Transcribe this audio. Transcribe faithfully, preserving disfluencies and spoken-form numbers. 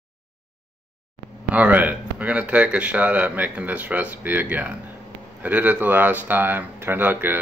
Alright, we're gonna take a shot at making this recipe again. I did it the last time, turned out good.